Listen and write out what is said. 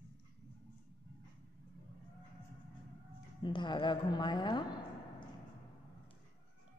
धागा घुमाया।